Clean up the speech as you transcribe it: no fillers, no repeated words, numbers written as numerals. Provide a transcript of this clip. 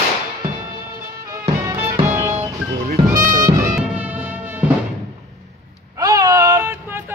गोलीच.